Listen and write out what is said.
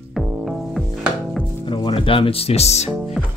I don't want to damage this.